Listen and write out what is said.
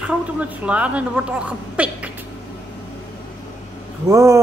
Schotel met salade en er wordt al gepikt. Wow.